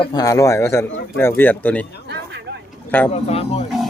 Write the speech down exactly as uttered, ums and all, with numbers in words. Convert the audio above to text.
ห้าร้อยว่าซั่นแล้วเวียดตัวนี้ ครับ